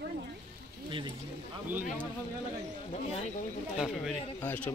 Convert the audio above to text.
ये देखिए, हाँ। स्ट्रॉबेरी। हाँ।